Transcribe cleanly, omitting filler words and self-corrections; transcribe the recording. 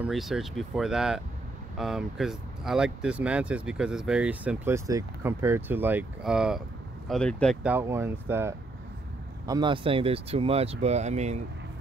Research before that, because I like this Mantis because it's very simplistic compared to like other decked out ones that, I'm not saying there's too much, but I mean,